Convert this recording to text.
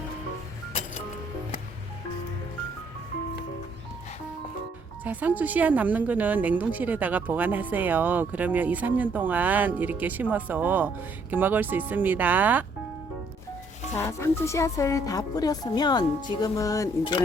자, 상추 씨앗 남는 거는 냉동실에다가 보관하세요. 그러면 2, 3년 동안 이렇게 심어서 이렇게 먹을 수 있습니다. 자, 상추 씨앗을 다 뿌렸으면 지금은 이제